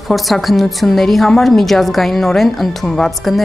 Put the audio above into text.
Փորձաքննությունների համար միջազգայինորեն ընդունված գներ։